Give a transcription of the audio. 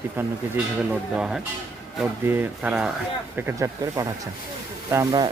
53 KG এভাবে load দেওয়া হয়। লোড দিয়ে তারা প্যাকেটজাত করে পাঠাচ্ছেন। তা আমরা